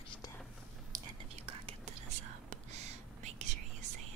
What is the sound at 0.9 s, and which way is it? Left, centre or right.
Whispering, right.